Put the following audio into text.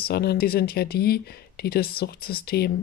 Sondern sie sind ja die, die das Suchtsystem